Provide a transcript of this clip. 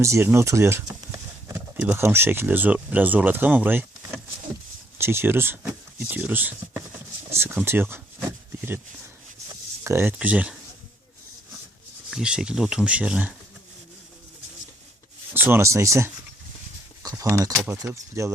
Yerine oturuyor. Bir bakalım şu şekilde biraz zorladık ama burayı çekiyoruz, itiyoruz. Sıkıntı yok. Bir gayet güzel bir şekilde oturmuş yerine. Sonrasında ise kapağını kapatıp vidaları